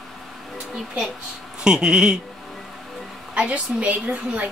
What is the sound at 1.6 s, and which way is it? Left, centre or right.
Speech, centre.